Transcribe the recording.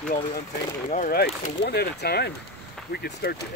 Do all the untangling. All right, so one at a time, we can start to